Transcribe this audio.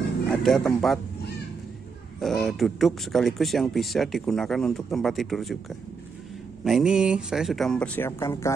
Ada tempat duduk sekaligus yang bisa digunakan untuk tempat tidur juga. Nah, ini saya sudah mempersiapkan.